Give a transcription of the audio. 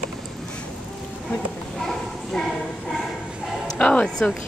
Look at that. Oh, it's so cute.